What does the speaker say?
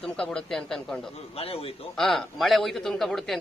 ತುಂಬ್ಕೊಬಿಡುತ್ತೆ ಅಂತ ಅನ್ಕೊಂಡು, ಮಳೆ ಹೋಯ್ತು, ತುಂಬ್ಕೊಬಿಡುತ್ತೆ.